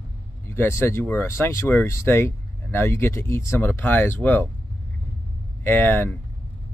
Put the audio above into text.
You guys said you were a sanctuary state, and now you get to eat some of the pie as well. And